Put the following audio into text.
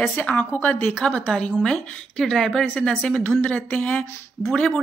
ऐसे आंखों का देखा बता रही हूँ मैं कि ड्राइवर ऐसे नशे में धुंध रहते हैं, बूढ़े बूढ़े।